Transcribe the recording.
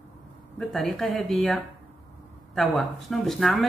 بالطريقة هذه. توا شنو باش نعمل؟